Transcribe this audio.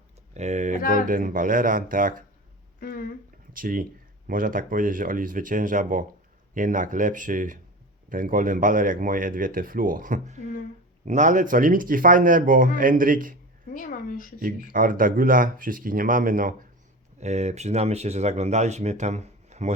Golden Ballera, tak. Czyli można tak powiedzieć, że Oli zwycięża, bo jednak lepszy ten Golden Baller jak moje dwie te fluo. No. No ale co, limitki fajne, bo Endrick Nie mam już i wszystkich. Arda Gula, wszystkich nie mamy, no. Przyznamy się, że zaglądaliśmy tam.